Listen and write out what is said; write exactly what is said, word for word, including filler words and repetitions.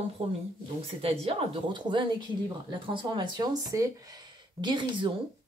Compromis. Donc, c'est-à-dire de retrouver un équilibre. La transformation, c'est guérison.